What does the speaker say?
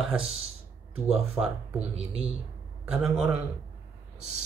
Bahas dua parfum ini, kadang orang.